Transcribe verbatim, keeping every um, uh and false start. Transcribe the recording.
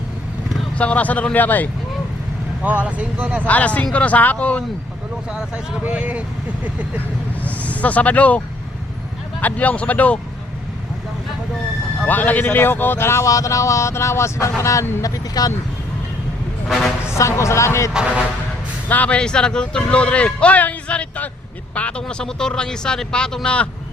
Sa orasan na ron diha bay? Oh, alas singko na sa Alas singko na sa hapon. Patulong sa alas sais gabi. Sa Sabado. Adlong Sabado. Adlaw Sabado. Wa lagi nilihok ko, tanawa, tanawa, tanawa silang tanan, napitikan. Sangko sa langit. Napay isa nagtutudlo dre. Oy, ang isa ni nipatong na sa motor ang isa, nipatong na.